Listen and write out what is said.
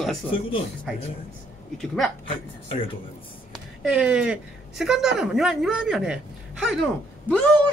そういうことなんですね。はい、そうです。1曲目は。はい、ありがとうございます。セカンドアルバム、2枚目はね、はい、どうも、ブドウ。